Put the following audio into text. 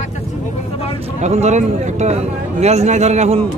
এখন ধরেন একটা ন্যাজ নাই, ধরেন এখন।